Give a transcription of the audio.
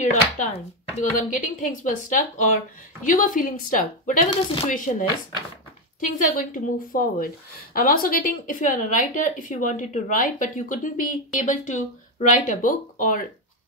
Period of time, because I'm getting things were stuck or you were feeling stuck. Whatever the situation is, things are going to move forward. I'm also getting, if you are a writer, if you wanted to write but you couldn't be able to write a book or